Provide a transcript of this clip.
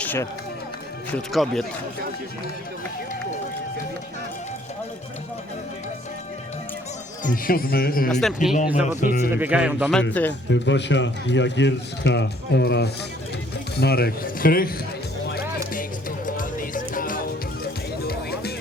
Wśród kobiet. Siódmy Następni kilometr zawodnicy dobiegają do mety. Basia Jagielska oraz Marek Krych.